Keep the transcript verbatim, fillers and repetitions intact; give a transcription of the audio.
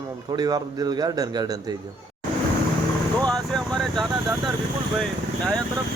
થોડી વાર તો દિલ ગાર્ડન ગાર્ડન થઈ ગયું. તો આ છે અમારે ચાના દાતાર વિપુલભાઈ. આયા તરફ.